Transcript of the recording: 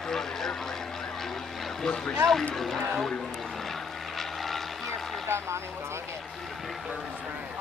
No. Here, if you're done, Mommy will take it.